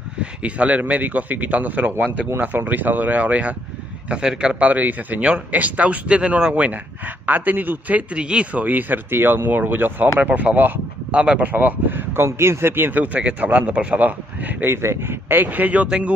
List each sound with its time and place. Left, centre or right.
0.2 s a man's voice: right
4.1 s speech: centre
4.6 s a man's voice: right
7.2 s a man's voice: right
8.1 s speech: right
8.5 s a man's voice: right
10.1 s a man's voice: right
11.4 s speech: right
12.3 s speech: right
13.0 s speech: right
14.7 s speech: right